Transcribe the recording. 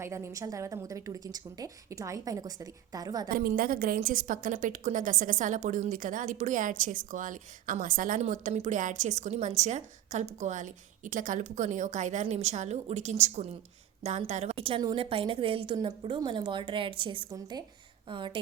5-6 నిమిషాల తర్వాత మూత పెట్టి ఉడికించుకుంటే ఇట్లా ఆయిల్ పైనకు వస్తుంది. తర్వాత మనం ఇందాక గ్రైండ్ చేసి పక్కన పెట్టుకున్న గసగసాల పొడి ఉంది కదా, అది ఇప్పుడు యాడ్ చేసుకోవాలి. ఆ మసాలాను మొత్తం ఇప్పుడు యాడ్ చేసుకుని మంచిగా కలుపుకోవాలి. ఇట్లా కలుపుకొని ఒక 5-6 నిమిషాలు ఉడికించుకుని దాని తర్వాత ఇట్లా నూనె పైనకు తేలుతున్నప్పుడు మనం వాటర్ యాడ్ చేసుకుంటే.